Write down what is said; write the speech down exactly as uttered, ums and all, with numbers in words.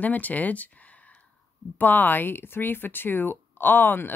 Limited, buy three for two on.